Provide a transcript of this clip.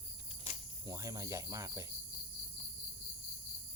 หัวให้มาใหญ่มากเลย